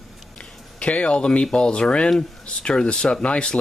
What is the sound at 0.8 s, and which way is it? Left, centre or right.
Speech, left.